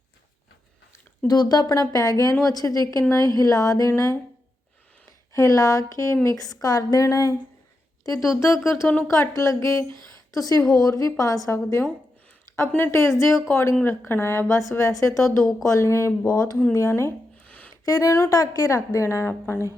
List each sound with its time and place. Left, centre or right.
1.3 s a woman's voice: left
3.8 s a woman's voice: left
5.3 s a woman's voice: left
12.5 s a woman's voice: left
16.7 s a woman's voice: left
17.4 s a sound: centre
17.8 s a woman's voice: left
18.3 s a woman's voice: left